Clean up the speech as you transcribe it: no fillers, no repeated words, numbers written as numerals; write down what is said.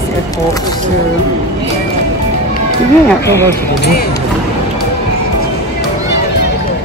Airport, so yeah.